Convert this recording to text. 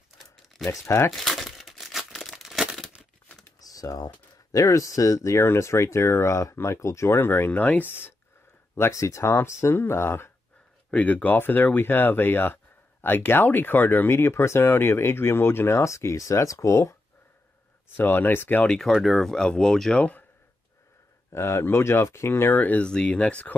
Next pack. So there's the Airness right there, Michael Jordan, very nice. Lexi Thompson, pretty good golfer there. We have a Gowdy card there, media personality of Adrian Wojnarowski, so that's cool. So a nice Gowdy card there of Wojo. Mojave King there is the next card.